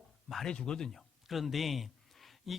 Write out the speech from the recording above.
말해주거든요. 그런데 이